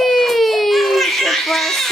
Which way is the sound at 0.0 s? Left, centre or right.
Centre.